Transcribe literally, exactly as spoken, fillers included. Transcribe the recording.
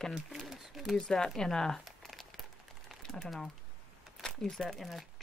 Can use that in a, I don't know, use that in a